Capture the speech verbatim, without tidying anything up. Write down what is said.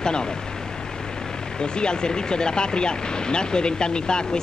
Nove. Così al servizio della patria nacque vent'anni fa questa.